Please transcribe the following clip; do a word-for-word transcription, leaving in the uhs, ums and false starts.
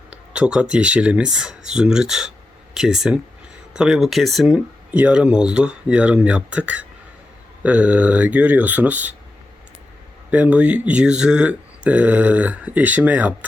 Tokat yeşilimiz, zümrüt kesim. Tabii bu kesim yarım oldu. Yarım yaptık. Ee, görüyorsunuz. Ben bu yüzüğü e, eşime yaptım.